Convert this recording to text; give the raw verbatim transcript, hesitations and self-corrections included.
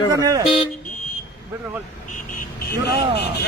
ಬಿಡ್ರಿ ಹೋಗ್ಲಿ. ಇವ್ರ.